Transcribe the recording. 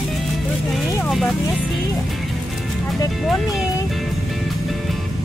Terus ini obatnya si Adek Boni.